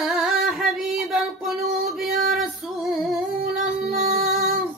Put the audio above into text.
حبيب القلوب يا رسول الله.